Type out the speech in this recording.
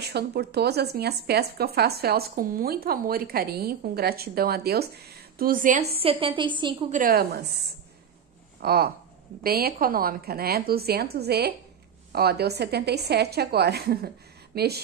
Apaixono por todas as minhas peças, porque eu faço elas com muito amor e carinho, com gratidão a Deus. 275 gramas. Ó, bem econômica, né? 200 e... Ó, deu 77 agora. Mexi.